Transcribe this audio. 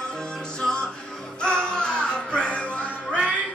Sun. Oh, I pray.